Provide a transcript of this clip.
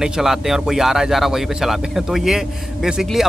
चलाते हैं और कोई आ रहा जा रहा वहीं पे चलाते हैं। तो ये बेसिकली।